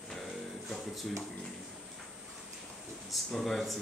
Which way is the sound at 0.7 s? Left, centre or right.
Centre.